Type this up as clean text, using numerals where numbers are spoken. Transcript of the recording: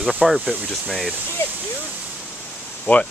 There's our fire pit we just made. Shit, dude. What?